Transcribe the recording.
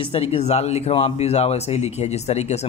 जिस तरीके से ज़ाल लिख रहा हूँ आप भी ज़ा वैसे ही लिखिए, जिस तरीके से।